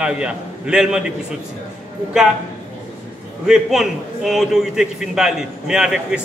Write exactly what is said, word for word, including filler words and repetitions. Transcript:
Lari a, lè l mande pou soti. Ou ka reponn yon otorite ki fin pale, men avèk.